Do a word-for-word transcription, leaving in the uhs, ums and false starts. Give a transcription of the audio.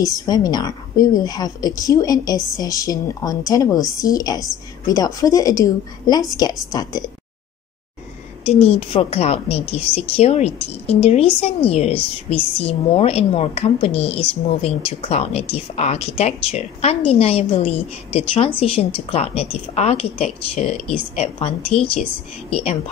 This webinar, we will have a Q and A session on Tenable C S. Without further ado, let's get started. The need for cloud-native security. In the recent years, we see more and more companies is moving to cloud-native architecture. Undeniably, the transition to cloud-native architecture is advantageous. It empowers